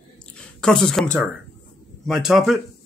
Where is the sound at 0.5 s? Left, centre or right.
Centre.